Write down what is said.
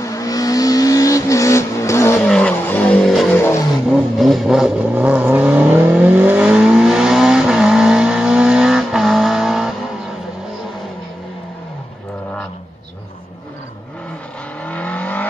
(no speech)